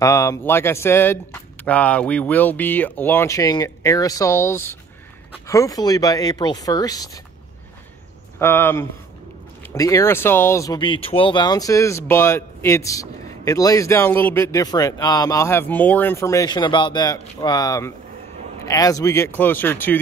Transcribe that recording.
Like I said, we will be launching AeroSolz hopefully by April 1st. The aerosols will be 12 ounces, but it lays down a little bit different. I'll have more information about that as we get closer to